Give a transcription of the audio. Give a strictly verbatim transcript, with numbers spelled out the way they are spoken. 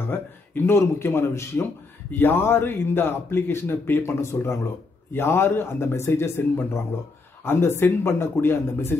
இன்னொரு முக்கியமான விஷயம், யார் இந்த அப்ளிகேஷனை பே பண்ண சொல்கிறாங்களோ, யார் அந்த மெசேஜை சென்ட் பண்ணுறாங்களோ, அந்த சென்ட் பண்ணக்கூடிய அந்த மெசேஜ்.